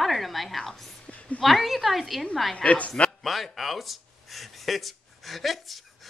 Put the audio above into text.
Water to my house. Why are you guys in my house? It's not my house. It's.